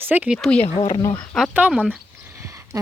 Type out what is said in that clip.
Все квітує гарно. А там он.